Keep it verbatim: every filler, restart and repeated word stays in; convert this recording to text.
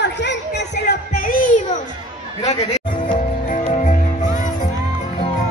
Gente, se los pedimos. Mirá que lindo.